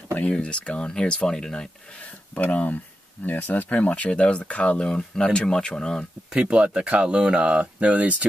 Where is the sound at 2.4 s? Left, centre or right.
Left.